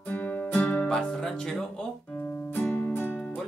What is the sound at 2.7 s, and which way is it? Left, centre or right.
Music, left.